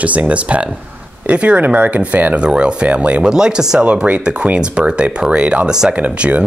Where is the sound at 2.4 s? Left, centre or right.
Right.